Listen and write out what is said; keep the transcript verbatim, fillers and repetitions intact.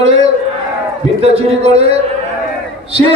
করে, বিদ্যা চুরি করে সে।